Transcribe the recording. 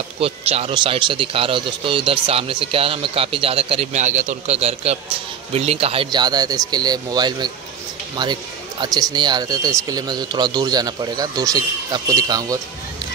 आपको चारों साइड से दिखा रहा हूँ दोस्तों। इधर सामने से क्या है ना, मैं काफ़ी ज़्यादा करीब में आ गया तो उनका घर का बिल्डिंग का हाइट ज़्यादा है, तो इसके लिए मोबाइल में हमारे अच्छे से नहीं आ रहे थे, तो इसके लिए मुझे थोड़ा दूर जाना पड़ेगा, दूर से आपको दिखाऊंगा।